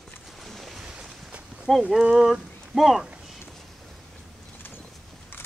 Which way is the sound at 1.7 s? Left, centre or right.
Centre.